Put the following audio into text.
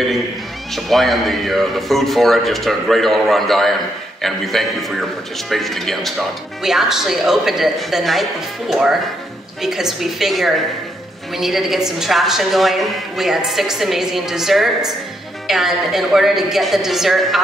Supplying the food for it, just a great all-around guy, and we thank you for your participation again, Scott. We actually opened it the night before because we figured we needed to get some traction going. We had 6 amazing desserts, and in order to get the dessert